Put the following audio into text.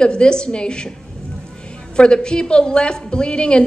Of this nation, for the people left bleeding and